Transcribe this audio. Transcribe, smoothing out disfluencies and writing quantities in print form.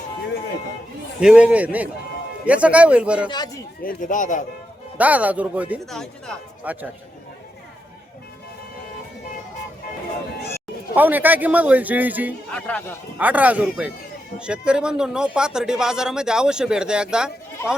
हे वेगळे आहेत नाही का? याचं काय होईल बरं? यांचे 10-10. 10,000 रुपये होतील. अच्छा. पाहुणे, काय किंमत होईल शेळीची? 18,000 रुपये. शेतकरी बंधूंनो, पाथर्डी बाजारामध्ये अवश्य भेट द्या एकदा. पाहुणे.